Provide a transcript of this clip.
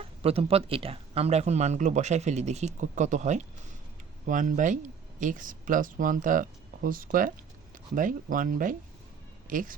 প্রথম পদ এটা। আমরা এখন মানগুলো বসাই ফেলি, দেখি কত হয়। One by x plus one the whole square by one by x.